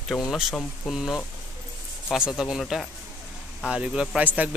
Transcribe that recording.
একটা ওড়না সম্পূর্ণ পাঁচ হাতা বোনাটা। আর এগুলোর প্রাইস থাকবে।